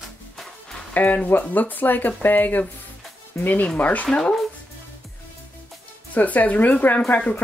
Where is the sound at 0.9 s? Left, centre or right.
Left.